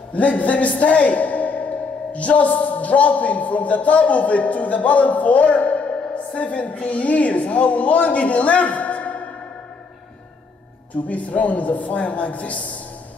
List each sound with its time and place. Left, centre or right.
0.1 s a man's voice: left
11.1 s a woman's voice: left